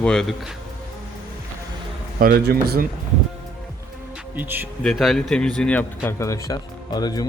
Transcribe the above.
Boyadık. Aracımızın iç detaylı temizliğini yaptık arkadaşlar. Aracımız